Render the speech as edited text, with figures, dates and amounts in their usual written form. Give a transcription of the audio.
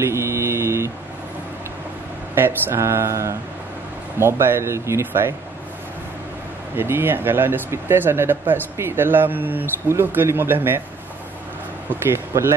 Melalui apps mobile Unifi. Jadi kalau anda speed test, anda dapat speed dalam 10 ke 15 meg. Okey, pelan.